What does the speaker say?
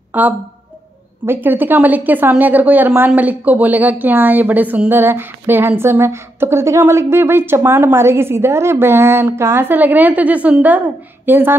अब भाई कृतिका मलिक के सामने अगर कोई अरमान मलिक को बोलेगा कि हाँ ये बड़े सुंदर है, बड़े हैंडसम है, तो कृतिका मलिक भी भाई चपांड मारेगी सीधा, अरे बहन कहाँ से लग रहे हैं तुझे सुंदर, ये इंसान।